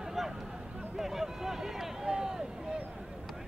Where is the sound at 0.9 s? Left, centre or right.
Centre.